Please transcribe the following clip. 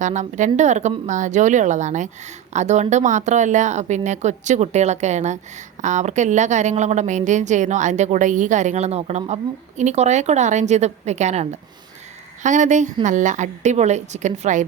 കാരണം രണ്ടു പേർക്കും ജോലിയുള്ളതാണ്. അതുകൊണ്ട് മാത്രമല്ല, പിന്നെ കൊച്ചു കുട്ടികളൊക്കെയാണ്, അവർക്ക് എല്ലാ കാര്യങ്ങളും കൂടെ മെയിൻറ്റെയിൻ ചെയ്യണം, അതിന്റെ കൂടെ ഈ കാര്യങ്ങൾ നോക്കണം. അപ്പം ഇനി കുറേ കൂടെ അറേഞ്ച് ചെയ്ത് വെക്കാനുണ്ട്. അങ്ങനെ ദേ നല്ല അടിപൊളി ചിക്കൻ ഫ്രൈഡ്.